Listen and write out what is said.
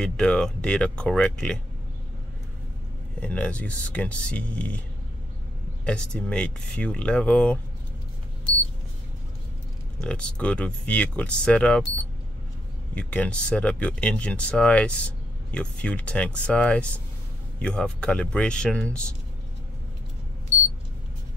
The data correctly. And as you can see, estimate fuel level. Let's go to vehicle setup. You can set up your engine size, your fuel tank size. You have calibrations.